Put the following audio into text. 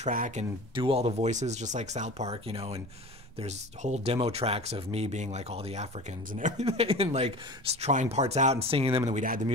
Track and do all the voices just like South Park, you know, and there's whole demo tracks of me being like all the Africans and everything, and like just trying parts out and singing them, and then we'd add the